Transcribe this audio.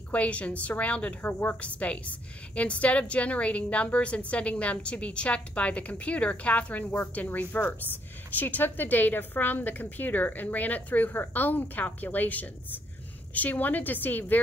Equations surrounded her workspace. Instead of generating numbers and sending them to be checked by the computer, Catherine worked in reverse. She took the data from the computer and ran it through her own calculations. She wanted to see